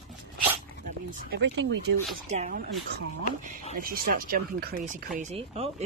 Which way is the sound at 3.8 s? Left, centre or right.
Right.